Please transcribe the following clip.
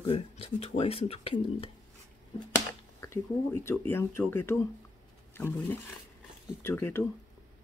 참 좋아했으면 좋겠는데. 그리고 이쪽 양쪽에도 안 보이네? 이쪽에도.